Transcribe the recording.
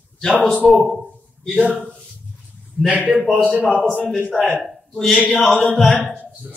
जब उसको इधर नेगेटिव पॉजिटिव आपस में मिलता है तो ये क्या हो जाता है?